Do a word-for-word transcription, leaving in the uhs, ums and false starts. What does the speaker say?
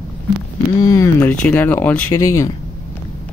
Hmm, рычаг larni olish kerak ekan.